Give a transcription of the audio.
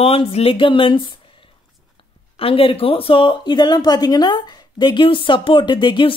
Bonds, ligaments அங்கே இருக்கும். So இதெல்லாம் பார்த்தீங்கன்னா they give support, they give.